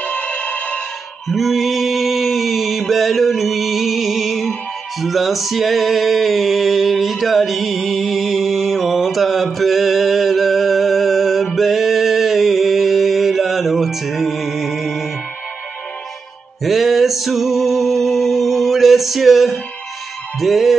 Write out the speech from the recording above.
Nuit, belle nuit, sous un ciel d'Italie, on t'appelle Bella Notte. Et sous les cieux des